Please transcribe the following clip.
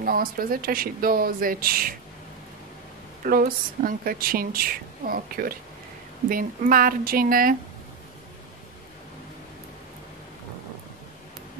19 și 20, plus încă 5 ochiuri din margine.